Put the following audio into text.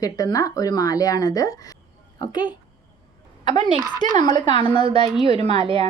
കിട്ടുന്ന ഒരു മാലയാണിത്. ഓക്കെ, അപ്പം നെക്സ്റ്റ് നമ്മൾ കാണുന്നത് ദാ ഈ ഒരു മാലയാണ്.